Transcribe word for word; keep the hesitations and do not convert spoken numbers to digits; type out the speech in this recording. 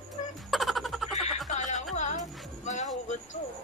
Kala mo ah, mga hugot ko.